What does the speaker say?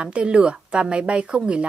Tên lửa và máy bay không người lái.